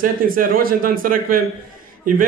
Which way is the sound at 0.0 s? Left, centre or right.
Right.